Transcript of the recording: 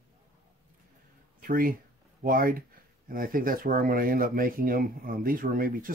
3 wide, and I think that's where I'm going to end up making them. These were maybe just